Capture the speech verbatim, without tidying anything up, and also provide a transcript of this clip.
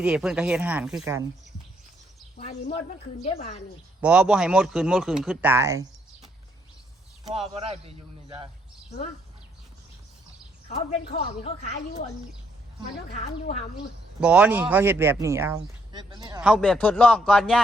เด้เพิ่นก็เฮ็ดห่านคือกัน ว่านี่มดมันขึ้นได้บานี่ บ่บ่ให้หมดขึ้นหมดขึ้นคือตาย พ่อบ่ได้ไปอยู่นี่จ้ะ ฮะเขาเป็นของเขาขายอยู่อันมันต้องขามอยู่หำ บ่นี่เขาเฮ็ดแบบนี้เอา เฮ็ดแบบนี้ เฮาแบบทดลองก่อนย่า